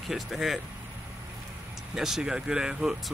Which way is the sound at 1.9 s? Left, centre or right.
Centre.